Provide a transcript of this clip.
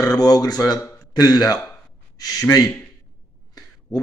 دربوها وجلسوا على تلها الشميل.